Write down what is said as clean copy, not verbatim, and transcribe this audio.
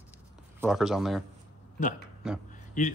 Rockers on there? No. No.